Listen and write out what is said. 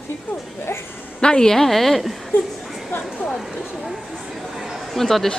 People over there. Not yet. Not until audition. When's audition?